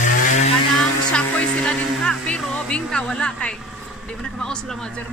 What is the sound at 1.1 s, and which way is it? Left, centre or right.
Speech, centre.